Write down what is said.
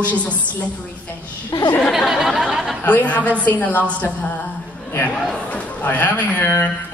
She's a slippery fish. We haven't seen the last of her. Yeah. I have here.